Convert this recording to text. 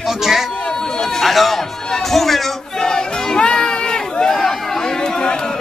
Ok, alors, prouvez-le.